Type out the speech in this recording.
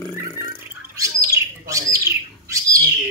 Con này.